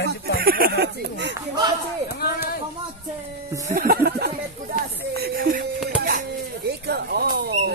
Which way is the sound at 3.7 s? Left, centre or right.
Right.